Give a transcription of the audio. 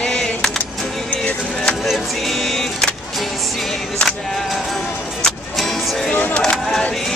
Can you hear the melody? Can you see the sound? Enter your body.